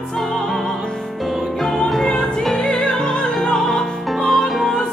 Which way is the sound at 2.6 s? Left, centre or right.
Left.